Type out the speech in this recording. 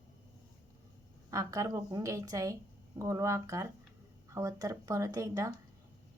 आकार बघून घ्यायचा आहे, गोल आकार. हवं तर परत एकदा.